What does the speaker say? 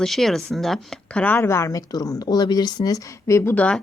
Şey arasında karar vermek durumunda olabilirsiniz ve bu da